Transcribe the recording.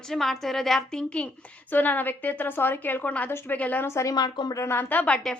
ಮಾಡ್ತಾ ಇರೋದು. They are thinking, so ನಾನು ಆ ವ್ಯಕ್ತಿ ಹತ್ರ ಸಾರಿ ಕೇಳ್ಕೊಂಡು ಆದಷ್ಟು ಬೇಗ ಎಲ್ಲಾನು ಸರಿ ಮಾಡ್ಕೊಂಡ್ಬಿಡೋಣ ಅಂತ. ಬಟ್.